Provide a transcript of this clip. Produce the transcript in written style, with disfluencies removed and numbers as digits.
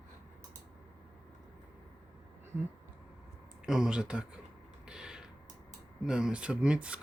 O, może tak. Damy submit.